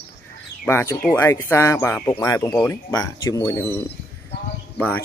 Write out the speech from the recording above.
បាទចំពោះឯកសារបាទពុកម៉ែបងប្អូននេះបាទជាមួយនឹងបាទ។